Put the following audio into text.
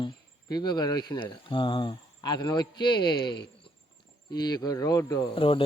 PP గారు వచ్చినారు. అతను వచ్చి ఈ రోడ్డు.